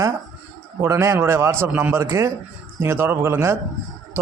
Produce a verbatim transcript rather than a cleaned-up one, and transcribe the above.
உடனே எங்களுடைய வாட்ஸ்அப் நம்பருக்கு நீங்கள் தொடர்பு கொள்ளுங்கள்.